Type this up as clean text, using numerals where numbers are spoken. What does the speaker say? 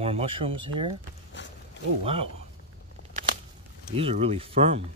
More mushrooms here. Oh, wow. These are really firm.